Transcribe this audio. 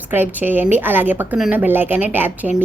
Subscribe చేయండి. అలాగే పక్కనున్న బెల్ ఐకాన్ని ట్యాప్ చేయండి.